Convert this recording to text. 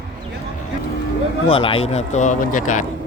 งัวหลายอยู่นะครับตัวบรรยากาศ